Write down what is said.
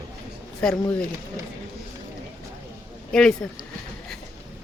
Sir, movie ಹೇಗಿತ್ತು ಹೇಳಿ sir.